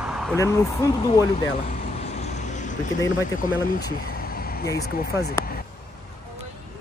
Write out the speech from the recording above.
Olhando no fundo do olho dela. Porque daí não vai ter como ela mentir. E é isso que eu vou fazer.